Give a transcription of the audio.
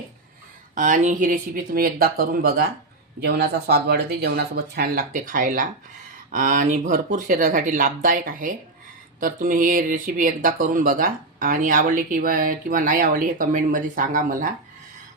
आणि ही रेसिपी तुम्ही एकदा करून बघा, जेवणाचा स्वाद वाढवते, जेवणासोबत छान लागते खायला आणि भरपूर शरीरासाठी लाभदायक आहे. तर तुम्ही ही रेसिपी एकदा करून बघा आणि आवडली किंवा नाही आवडली हे कमेंटमध्ये सांगा मला.